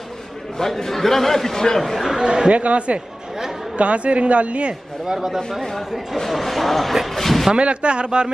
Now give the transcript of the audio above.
भाई इधर ना पीछे। भैया कहाँ से रिंग डालनी है? हर बार बताता है यहाँ से। हमें लगता है हर बार।